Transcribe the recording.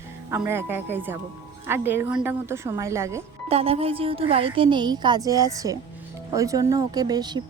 আমরা একা একাই যাব। আর 1.5 ঘন্টা মতো সময় লাগে। দাদাভাই যেহেতু বাড়িতে নেই, কাজে আছে, ওই জন্য ওকে বেশি।